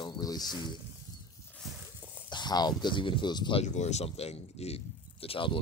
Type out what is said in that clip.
Don't really see how, because even if it was pleasurable or something, the child will.